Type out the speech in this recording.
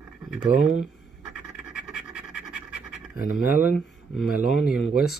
Bone. And a melon. Un melón y un hueso.